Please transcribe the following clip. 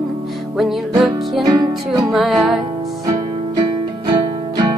When you look into my eyes.